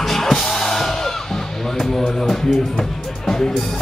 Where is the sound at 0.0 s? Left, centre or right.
Centre.